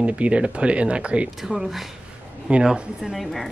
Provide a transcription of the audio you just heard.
To be there to put it in that crate. Totally. You know? It's a nightmare.